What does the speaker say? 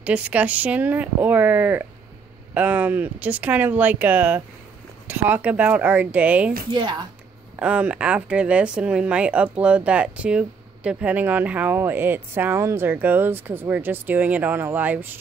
discussion or just kind of like a talk about our day. Yeah. After this, and we might upload that too, depending on how it sounds or goes, because we're just doing it on a live